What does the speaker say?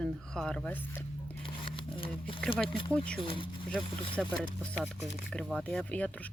Harvest. Відкривати не хочу, вже буду все перед посадкою відкривати. Я трошки.